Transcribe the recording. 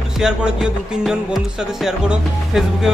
Share করে দিও, দু তিনজন বন্ধুর সাথে শেয়ার করো, ফেসবুকে।